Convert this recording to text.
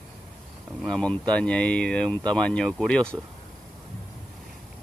Una montaña ahí de un tamaño curioso.